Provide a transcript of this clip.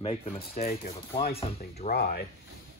Make the mistake of applying something dry.